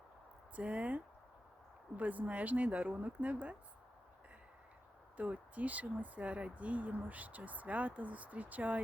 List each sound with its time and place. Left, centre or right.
0.5 s speech: centre
5.1 s speech: right